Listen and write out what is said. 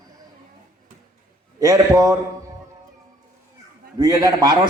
এরপর 2012।